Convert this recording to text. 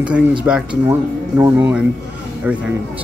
Things back to normal and everything.